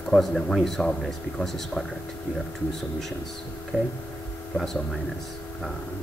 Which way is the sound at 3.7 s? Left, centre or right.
Centre.